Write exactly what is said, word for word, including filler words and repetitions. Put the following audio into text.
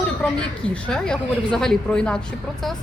Говорю про м'якіше, я говорю взагалі про інакші процеси.